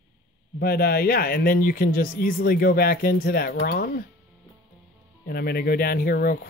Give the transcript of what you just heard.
But yeah, and then you can just easily go back into that ROM. And I'm going to go down here real